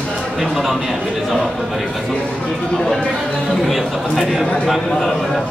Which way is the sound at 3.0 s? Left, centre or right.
Centre.